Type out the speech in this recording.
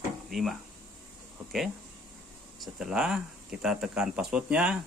5. Oke. Setelah kita tekan passwordnya,